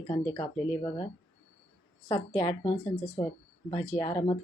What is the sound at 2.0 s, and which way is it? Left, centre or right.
Speech, centre.